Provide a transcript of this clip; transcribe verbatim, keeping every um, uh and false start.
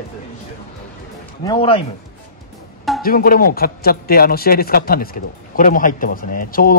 ネオライム。自分これもう買っちゃって、あの試合で使ったんですけど、これも入ってますね。ちょうど。